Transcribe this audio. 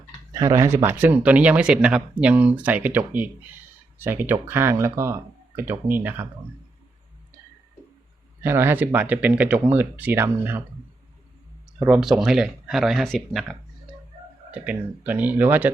550 บาท ซึ่งตัวนี้ยังไม่เสร็จนะครับ ยังใส่กระจกอีก ใส่กระจกข้างแล้วก็กระจกนี่นะครับผม550 บาทจะเป็นกระจกมืดสีดำนะครับ รวมส่งให้เลย 550 นะครับ จะเป็นตัวนี้หรือว่าจะ